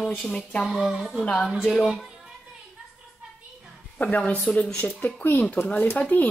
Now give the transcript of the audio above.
Ci mettiamo un angelo. Poi abbiamo messo le lucette qui intorno alle fatine.